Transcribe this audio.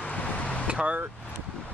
Cart.